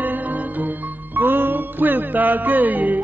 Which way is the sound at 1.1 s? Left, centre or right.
Right.